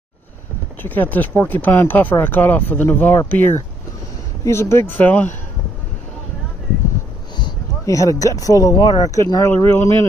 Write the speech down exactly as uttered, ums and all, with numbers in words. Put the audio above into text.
Check out this porcupine puffer I caught off of the Navarre Pier. He's a big fella. He had a gut full of water. I couldn't hardly reel him in.